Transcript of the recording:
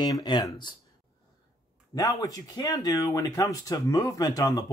Game ends. Now what you can do when it comes to movement on the